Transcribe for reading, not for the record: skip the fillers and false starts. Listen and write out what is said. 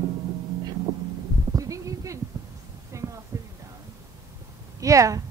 Do you think you could sing while sitting down? Yeah.